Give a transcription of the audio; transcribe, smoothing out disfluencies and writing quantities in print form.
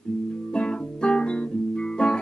(no speech)